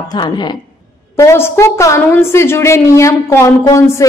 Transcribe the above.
प्रावधान है। पोस्को कानून से जुड़े नियम कौन कौन से?